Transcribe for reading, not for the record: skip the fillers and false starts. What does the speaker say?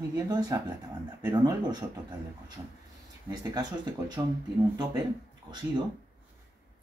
Midiendo es la platabanda, pero no el grosor total del colchón. En este caso, este colchón tiene un topper cosido.